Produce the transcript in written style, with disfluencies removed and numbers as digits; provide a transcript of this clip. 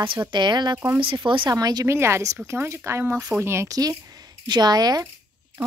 Até ela é como se fosse a mãe de milhares, porque onde cai uma folhinha aqui, já é.